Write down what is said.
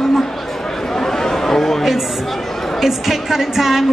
It's cake cutting time.